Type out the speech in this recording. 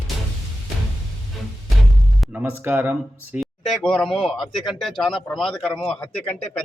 నమస్కారం. శ్రీ అంటే ఘోరము, హత్య కంటే చాలా ప్రమాదకరము, హత్య కంటే.